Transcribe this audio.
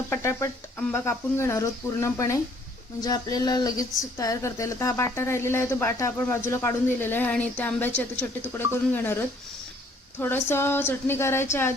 पटापट आंबा कापून घेणार आहोत पूर्णपणे, म्हणजे आपल्याला लगेच तयार करता येईल. आता हा बाटा राहिलेला आहे, तो बाटा आपण बाजूला काढून दिलेला आहे आणि त्या आंब्याचे आता छोटे तुकडे करून घेणार आहोत. थोडंसं चटणी करायच्या.